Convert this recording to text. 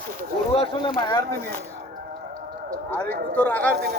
গরু আসলে মায়ার জিনিস, আর এগু তো রাখার জিনিস।